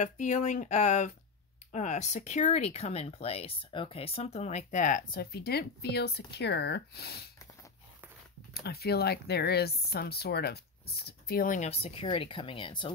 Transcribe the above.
A feeling of security come in place. Okay, something like that. So if you didn't feel secure, I feel like there is some sort of feeling of security coming in. So